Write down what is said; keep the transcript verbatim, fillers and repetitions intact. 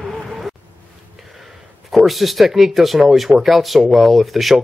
Of course, this technique doesn't always work out so well if the shell